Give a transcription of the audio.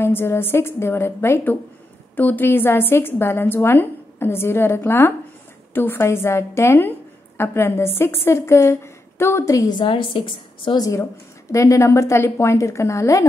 906 divided by 2. 2 3s are 6, balance 1, அந்த 0 இருக்கலாம். 2 5s are 10, அப்புறம் அந்த 6 இருக்கு. 2 3s are 6, so 0. ரெண்டு நம்பர் தள்ளி பாயிண்ட் இருக்கனால.